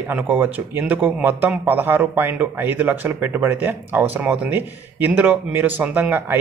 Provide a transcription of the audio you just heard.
అనుకోవచ్చు. ఇందుకు మొత్తం 16.5 లక్షలు పెట్టుబడి అయితే అవసరమవుతుంది. ఇందులో మీరు సొంతంగా